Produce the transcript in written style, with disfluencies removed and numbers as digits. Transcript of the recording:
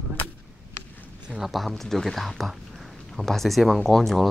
Saya nggak paham tuh joget apa. Yang pasti sih emang konyol.